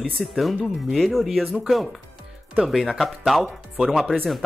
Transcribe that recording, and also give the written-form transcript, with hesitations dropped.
Solicitando melhorias no campo. Também na capital foram apresentadas.